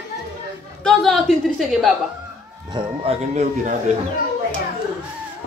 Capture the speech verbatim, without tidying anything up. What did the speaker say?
Ka ọzọ tintiri gị gbagba. Ụmụntakịrị ndị obi na-adịghị.